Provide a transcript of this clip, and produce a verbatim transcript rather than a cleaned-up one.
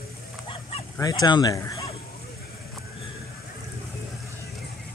Right down there.